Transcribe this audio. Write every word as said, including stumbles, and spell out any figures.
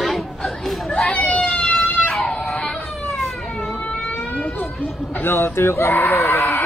Hello, ito yung camera.